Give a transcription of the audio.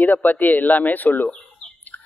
இதை பற்றி எல்லாமே சொல்லுவோம்.